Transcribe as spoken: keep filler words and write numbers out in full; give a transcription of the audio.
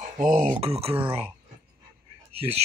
Oh, good girl. Yes.